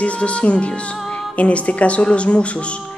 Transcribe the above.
Los indios, en este caso los muzos,